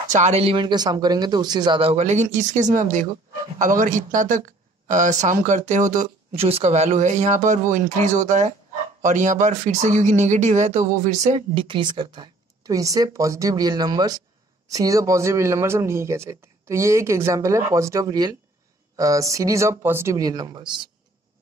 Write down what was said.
चार एलिमेंट के सम करेंगे तो उससे ज़्यादा होगा। लेकिन इस केस में आप देखो, अब अगर इतना तक सम करते हो तो जो इसका वैल्यू है यहाँ पर वो इंक्रीज होता है और यहाँ पर फिर से क्योंकि नेगेटिव है तो वो फिर से डिक्रीज करता है। तो इससे positive real numbers, series of positive real numbers हम नहीं कह सकते। तो ये एक एग्जाम्पल है positive real series of positive real numbers.